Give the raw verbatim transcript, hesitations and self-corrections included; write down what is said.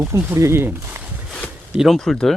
높은 풀이 이런 풀들.